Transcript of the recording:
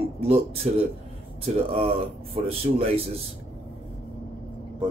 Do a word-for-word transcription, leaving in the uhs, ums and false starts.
Look to the to the uh for the shoelaces. But